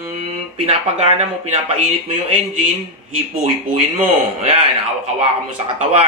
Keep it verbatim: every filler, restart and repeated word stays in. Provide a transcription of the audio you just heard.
pinapagana mo, pinapainit mo yung engine, hipu-hipuin mo. Ayan, hawak-hawakan mo sa katawan.